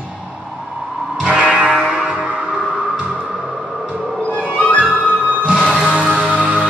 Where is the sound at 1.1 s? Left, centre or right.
Right.